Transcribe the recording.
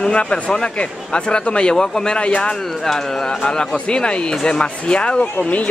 Una persona que hace rato me llevó a comer allá a la cocina y demasiado comí.